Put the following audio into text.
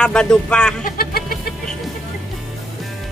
Sabado pa.